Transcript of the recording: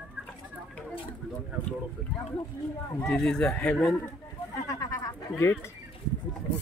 This is a heaven gate.